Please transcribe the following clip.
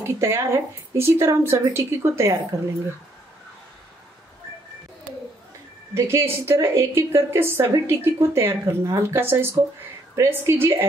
टिक्की तैयार है। इसी तरह हम सभी टिक्की को तैयार कर लेंगे। देखिए इसी तरह एक एक करके सभी टिक्की को तैयार करना। हल्का सा इसको प्रेस कीजिए।